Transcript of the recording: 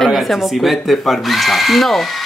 Ragazzi, si mette il parmigiano. No.